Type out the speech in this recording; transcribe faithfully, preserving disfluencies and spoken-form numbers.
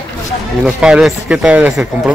Y los padres, ¿qué tal es el compromiso?